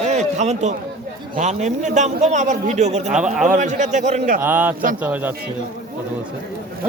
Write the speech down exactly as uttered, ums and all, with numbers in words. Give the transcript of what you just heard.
থামেন তো, ধান এমনি দাম কম, আবার ভিডিও করতেন। আবার- আবার- মানুষের কাছে করেন গা। আচ্ছা আচ্ছা, হয়ে যাচ্ছে। কত বলছে?